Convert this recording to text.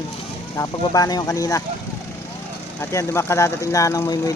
Nakapagbaba na yung kanina. At yan, dumakadadating na ng Muy Muy.